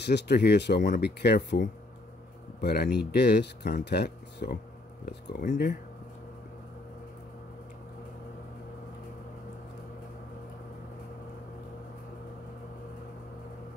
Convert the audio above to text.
Sister here, so I want to be careful, but I need this contact, so let's go in there.